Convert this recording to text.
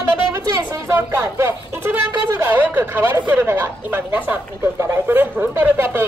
動物園水族館で一番数が多く飼われているのが、今皆さん見ていただいているフンボルトペン。